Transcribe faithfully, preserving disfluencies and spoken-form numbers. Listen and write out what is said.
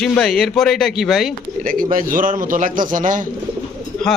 ভাই, এরপরে এটা কি ভাই? এটা কি ভাই জোড়ার মতো লাগতেছে না? হ্যাঁ।